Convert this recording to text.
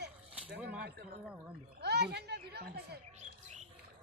ওই মার।